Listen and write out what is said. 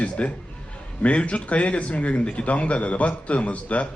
Çizdi. Mevcut kaya resimlerindeki damgalara baktığımızda.